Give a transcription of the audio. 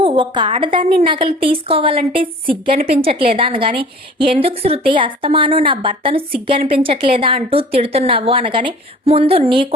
ఒక ఆడదాన్ని నగలు తీసుకోవాలంటే సిగ్గనిపించట్లేదా అనగానే, ఎందుకు శృతి అస్తమాను నా భర్తను సిగ్గనిపించట్లేదా అంటూ తిడుతున్నావు అనగానే, ముందు నీకు